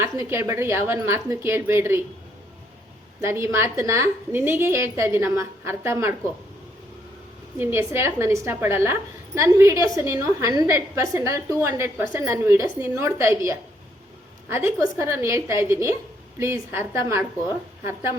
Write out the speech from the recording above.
ಮಾತನ್ನು ಕೇಳಬೇಡ್ರಿ, ಯಾವನ್ ಮಾತನ್ನು ಕೇಳಬೇಡ್ರಿ. ನಾನು ಈ ಮಾತನ್ನ ನಿನಗೆ ಹೇಳ್ತಾ ಇದ್ದೀನಮ್ಮ, ಅರ್ಥ ಮಾಡ್ಕೊ. ನಿನ್ನ ಹೆಸ್ರು ಹೇಳಕ್ಕೆ ನಾನು ಇಷ್ಟಪಡಲ್ಲ. ನನ್ನ ವೀಡಿಯೋಸ್ ನೀನು 100% ಅಂದರೆ 200% ನನ್ನ ವೀಡಿಯೋಸ್ ನೀನು ನೋಡ್ತಾ ಇದೀಯ. ಅದಕ್ಕೋಸ್ಕರ ನಾನು ಹೇಳ್ತಾ ಇದ್ದೀನಿ, ಪ್ಲೀಸ್ ಅರ್ಥ ಮಾಡ್ಕೊ, ಅರ್ಥ.